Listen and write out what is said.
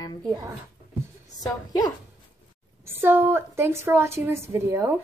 Yeah. So, yeah. So, thanks for watching this video.